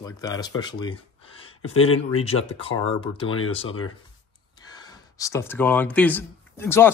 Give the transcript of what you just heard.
Like that, especially if they didn't rejet the carb or do any of this other stuff to go on. These exhaust